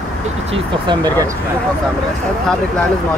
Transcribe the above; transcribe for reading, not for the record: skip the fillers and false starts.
291ga chiqqan. 291ga chiqqan. Tabriklaymiz.